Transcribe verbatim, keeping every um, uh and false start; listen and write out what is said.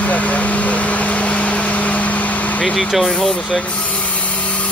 A T towing, hold a second.